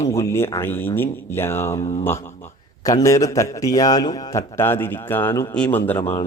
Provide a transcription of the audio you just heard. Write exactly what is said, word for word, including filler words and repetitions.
കുല്ലി ഐനിൻ ലാമ്മ. കണ്ണേറ് തട്ടിയാലും തട്ടാതിരിക്കാനും ഈ മന്ത്രമാണ്.